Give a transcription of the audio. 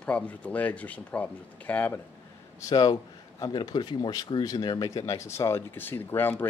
Problems with the legs or some problems with the cabinet. So I'm going to put a few more screws in there and make that nice and solid. You can see the Groundbreak.